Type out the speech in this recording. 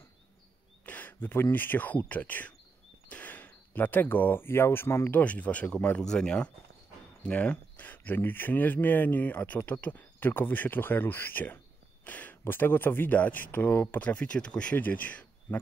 Wy powinniście huczeć. Dlatego ja już mam dość waszego marudzenia, nie? Że nic się nie zmieni, a co to, to. Tylko wy się trochę ruszcie. Bo z tego, co widać, to potraficie tylko siedzieć na